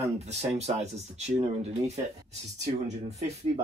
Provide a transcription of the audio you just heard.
And the same size as the tuner underneath it. This is 250 by